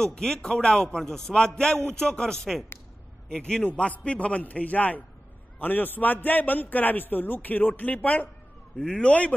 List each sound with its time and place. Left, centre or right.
0.0 s a man's voice: centre